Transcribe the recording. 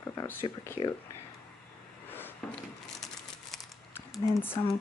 I thought that was super cute. And then some